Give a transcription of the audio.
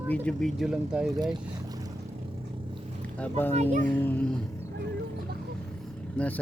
Video-video lang tayo, guys. Habang nasa